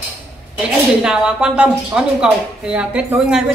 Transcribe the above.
Thì anh chị nào quan tâm có nhu cầu thì kết nối ngay với.